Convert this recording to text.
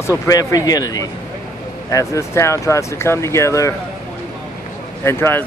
Also praying for unity as this town tries to come together and tries.